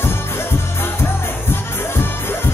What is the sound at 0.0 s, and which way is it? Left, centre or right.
Music, left.